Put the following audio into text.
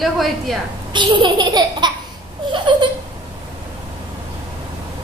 হয় এতিয়া।